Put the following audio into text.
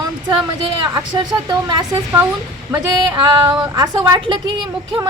अकाउंटचं म्हणजे अक्षरशः तो मॅसेज पाहून म्हणजे असं वाटलं की मुख्यमंत्री.